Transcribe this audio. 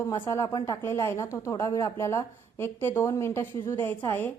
मसाला आपण टाकलेला आहे ना, तो थोडा वेळ आपल्याला 1 ते 2 मिनटं शिजू द्यायचा आहे.